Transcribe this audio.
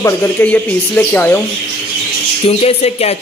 Burger के ये piece लेके आया हूँ, क्योंकि इसे।